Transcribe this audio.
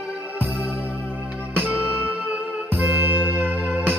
(no speech)